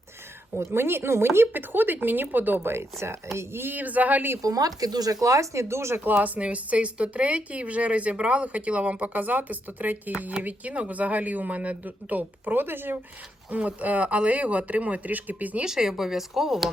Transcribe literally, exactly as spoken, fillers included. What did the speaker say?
От, мені, ну, мені підходить, мені подобається. І взагалі помадки дуже класні, дуже класний. Ось цей сто третій вже розібрали, хотіла вам показати. сто третій є відтінок, взагалі у мене топ продажів. От, е, але я його отримую трішки пізніше і обов'язково вам.